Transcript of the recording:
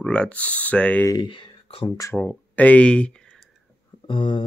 Let's say Control A.